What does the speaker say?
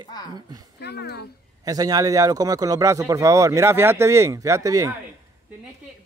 Enseñale, diablo, cómo es con los brazos, por favor. Mira, fíjate bien, fíjate bien. Tenés que.